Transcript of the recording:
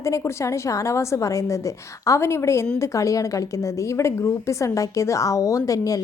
അതിനെക്കുറിച്ചാണ് ഷാനവാസ് പറയുന്നത്. അവൻ ഇവിടെ എന്ത് കളിയാണ് കളിക്കുന്നത്? ഇവിടെ ഗ്രൂപ്പിസം ഉണ്ടാക്കിയത് ഓൻ തന്നെയല്ലേ.